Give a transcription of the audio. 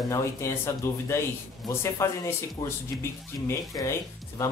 Canal e tem essa dúvida aí. Você fazendo esse curso de Beatmaker aí, você vai